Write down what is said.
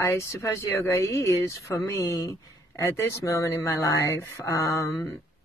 I suppose yoga is, for me, at this moment in my life,